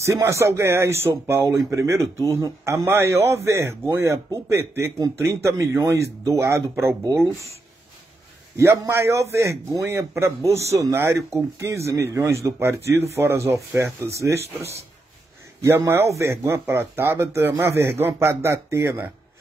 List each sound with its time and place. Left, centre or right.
0.0 s a man's voice: right
8.5 s a man's voice: right